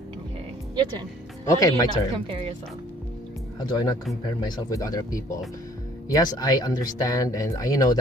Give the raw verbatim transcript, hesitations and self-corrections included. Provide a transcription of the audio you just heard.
Okay, your turn. How do you Okay, my turn. not compare yourself? How do I not compare myself with other people? Yes, I understand and I know.